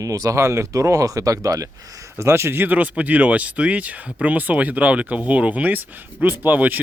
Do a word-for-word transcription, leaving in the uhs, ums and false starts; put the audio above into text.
Ну, загальних дорогах і так далі. Значить, гідророзподілювач стоїть, примусова гідравліка вгору вниз, плюс плаваючий.